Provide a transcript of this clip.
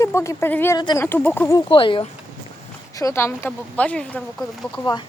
Поки перевірити на ту бокову колію. Що там, бачиш, там бокова.